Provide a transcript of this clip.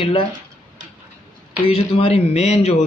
मिल रहा है। तो ये जो तुम्हारी मेन जो।